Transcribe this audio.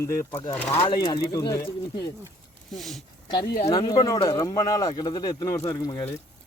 வந்து பக்க ராளையும் அள்ளிட்டு வந்து நண்பனோட ரொம்ப நாளா கிட்டத்தட்ட எத்தனை வருஷம் இருக்கு மங்காளி?